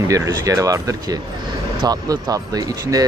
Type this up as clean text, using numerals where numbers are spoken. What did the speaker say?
Bir rüzgarı vardır ki tatlı tatlı içinde.